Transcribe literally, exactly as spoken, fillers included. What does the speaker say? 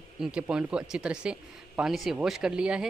इनके पॉइंट को अच्छी तरह से पानी से वॉश कर लिया है।